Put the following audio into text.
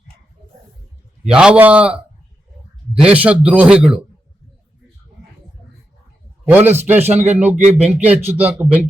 ಯಾವ ದೇಶದ್ರೋಹಿಗಳು ಪೊಲೀಸ್ ಸ್ಟೇಷನ್ಗೆ ನುಗ್ಗಿ ಬೆಂಕಿ.